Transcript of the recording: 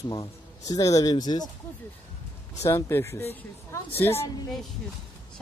Manat. Siz nə qədər vermisiniz? 900. Sən 500. 500. Siz? 500.